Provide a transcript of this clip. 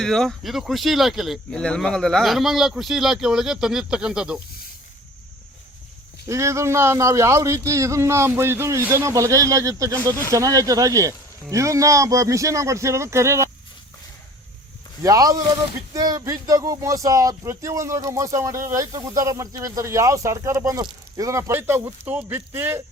ಇದು ಕೃಷಿ ಇಲಾಖೆಯಲ್ಲಿ. ಇಲ್ಲಿ ನೆಲಮಂಗಲದಲ್ಲ? ನೆಲಮಂಗಲ ಕೃಷಿ ಇಲಾಖೆ ಒಳಗೆ ತಂದಿರ್ತಕ್ಕಂಥದ್ದು. ಈಗ ಇದನ್ನ ನಾವು ಯಾವ ರೀತಿ ಇದನ್ನ ಇದನ್ನ ಬಲಗೈಲಾಗಿರ್ತಕ್ಕಂಥದ್ದು ಚೆನ್ನಾಗೈತೆ ರಾಗಿ. ಇದನ್ನ ಮಿಷಿನ್ ಕೊಡಿಸಿರೋದು ಕರೆ. ಯಾವ್ದ್ರಾಗ ಬಿತ್ತನೆ ಬೀಜದಾಗೂ ಮೋಸ, ಪ್ರತಿಯೊಂದ್ರಾಗೂ ಮೋಸ ಮಾಡಿದ್ರೆ ರೈತರಿಗೆ ಉದ್ಧಾರ ಮಾಡ್ತೀವಿ ಅಂತಾರೆ. ಯಾವ ಸರ್ಕಾರ ಬಂದು ಇದನ್ನ ರೈತ ಉತ್ತು ಬಿತ್ತಿ.